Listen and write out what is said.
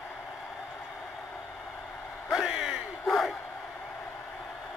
Ready! Break!